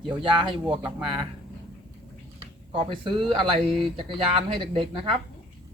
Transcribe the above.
เกี่ยวหญ้าให้วัวกลับมา ก็ไปซื้ออะไรจักรยานให้เด็กๆนะครับ